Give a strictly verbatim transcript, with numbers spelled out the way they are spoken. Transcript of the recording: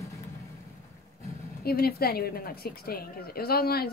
Even if then he would have been like sixteen, because it was either nineteen.